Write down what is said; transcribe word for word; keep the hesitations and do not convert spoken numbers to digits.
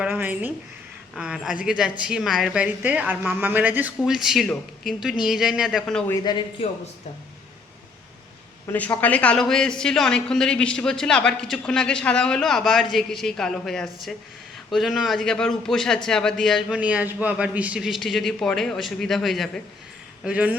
করা হয়নি। আর আজকে যাচ্ছি মায়ের বাড়িতে। আর মাম্মামের আজ স্কুল ছিল, কিন্তু নিয়ে যায়নি। আর দেখো না ওয়েদারের কি অবস্থা, মানে সকালে কালো হয়ে এসেছিলো, অনেকক্ষণ ধরেই বৃষ্টি পড়ছিলো, আবার কিছুক্ষণ আগে সাদা হলো, আবার যে কি সেই কালো হয়ে আসছে। ওই জন্য আজকে আবার উপোস আছে, আবার দিয়ে আসবো নিয়ে আসবো, আবার বৃষ্টি ফিষ্টি যদি পড়ে অসুবিধা হয়ে যাবে, ওই জন্য।